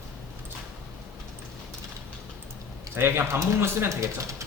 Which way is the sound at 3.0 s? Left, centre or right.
Right.